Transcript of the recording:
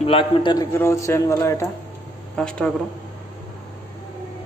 Black ମେଟାଲିକ୍ର chain ବାଲା ଏଇଟା ଫାଷ୍ଟ୍ରାକ୍ର।